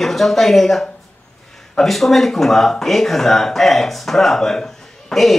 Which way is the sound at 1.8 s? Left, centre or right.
Centre.